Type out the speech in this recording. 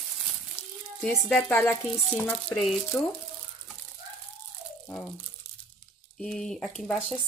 Tem esse detalhe aqui em cima preto. Ó. E aqui embaixo é